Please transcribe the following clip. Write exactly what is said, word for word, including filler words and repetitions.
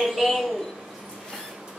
เล่น